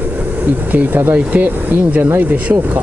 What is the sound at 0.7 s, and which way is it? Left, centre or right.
Speech, right.